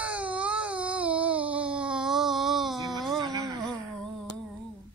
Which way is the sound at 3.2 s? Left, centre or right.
Centre.